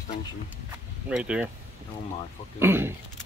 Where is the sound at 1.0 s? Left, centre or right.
Centre.